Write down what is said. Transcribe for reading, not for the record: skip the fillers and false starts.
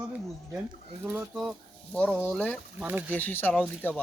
বুঝবেন, এগুলো তো বড় হলে মানুষ দেশি চারাও দিতে পারে।